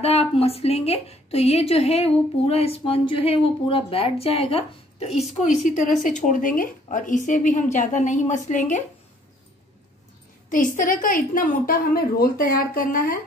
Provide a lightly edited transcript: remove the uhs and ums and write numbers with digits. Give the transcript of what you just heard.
आप मसलेंगे तो ये जो है वो पूरा स्पंज जो है वो पूरा बैठ जाएगा। तो इसको इसी तरह से छोड़ देंगे और इसे भी हम ज़्यादा नहीं मसलेंगे। तो इस तरह का इतना मोटा हमें रोल तैयार करना है।